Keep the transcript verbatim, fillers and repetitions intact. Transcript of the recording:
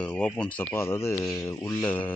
Open ஸ்டெப்பாக, அதாவது உள்ள.